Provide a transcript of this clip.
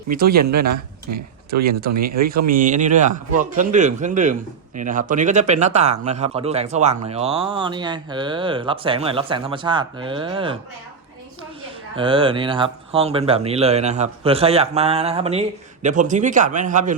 มีตู้เย็นด้วยนะนี่ตู้เย็นอยู่ตรงนี้เฮ้ยเขามีอันนี้ด้วยอ่ะพวกเครื่องดื่มเครื่องดื่มนี่นะครับตัวนี้ก็จะเป็นหน้าต่างนะครับขอดูแสงสว่างหน่อยอ๋อนี่ไงเออรับแสงหน่อยรับแสงธรรมชาติเออ แล้ว อันนี้ช่วงเย็นแล้ว เออ นี่นะครับ ห้องเป็นแบบนี้เลยนะครับ เผื่อใครอยากมานะครับวันนี้เดี๋ยวผมทิ้งพิกัดไว้นะครับอย่า